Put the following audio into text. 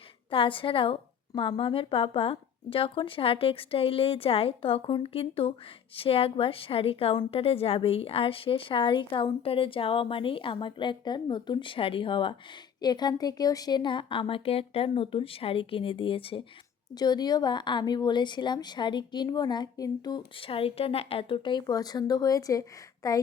তাছাড়াও মামামের পাপা যখন শাহ টেক্সটাইলে যায় তখন কিন্তু সে একবার শাড়ি কাউন্টারে যাবেই, আর সে শাড়ি কাউন্টারে যাওয়া মানেই আমার একটা নতুন শাড়ি হওয়া। এখান থেকেও সে না আমাকে একটা নতুন শাড়ি কিনে দিয়েছে। যদিও বা আমি বলেছিলাম শাড়ি কিনবো না, কিন্তু শাড়িটা না এতটাই পছন্দ হয়েছে তাই।